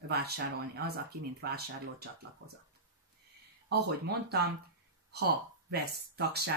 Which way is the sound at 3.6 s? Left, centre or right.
Right.